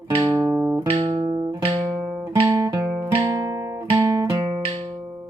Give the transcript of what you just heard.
(no speech)